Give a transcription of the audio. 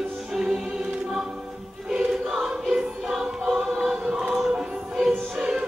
Вільна пісня понад гори, світ.